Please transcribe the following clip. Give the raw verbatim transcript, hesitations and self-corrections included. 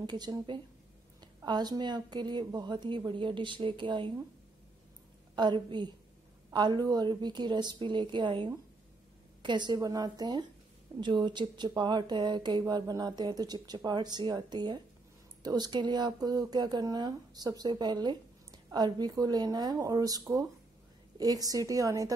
Kitchen पे। आज मैं आपके लिए बहुत ही बढ़िया डिश लेके आई हूँ, अरबी, आलू अरबी की रेसिपी लेके आई हूँ। कैसे बनाते हैं, जो चिपचिपाहट है, कई बार बनाते हैं तो चिपचिपाहट सी आती है, तो उसके लिए आपको क्या करना है, सबसे पहले अरबी को लेना है और उसको एक सीटी आने तक।